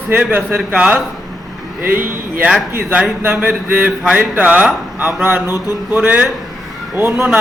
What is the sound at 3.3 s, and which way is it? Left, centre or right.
A man's voice, right.